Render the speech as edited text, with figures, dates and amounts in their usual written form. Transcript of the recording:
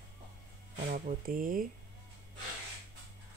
Warna putih.